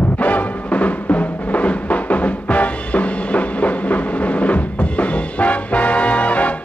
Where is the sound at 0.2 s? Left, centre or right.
Left.